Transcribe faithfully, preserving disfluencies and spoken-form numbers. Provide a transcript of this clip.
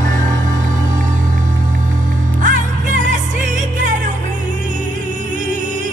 Ángeles y querubines.